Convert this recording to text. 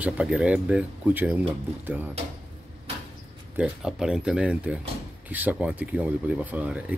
Cosa pagherebbe? Qui ce n'è una buttata che apparentemente chissà quanti chilometri poteva fare e